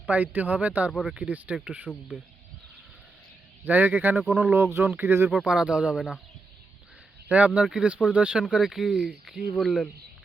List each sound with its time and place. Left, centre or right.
0.0 s speech: centre
3.6 s speech: right
5.5 s speech: centre
7.3 s speech: centre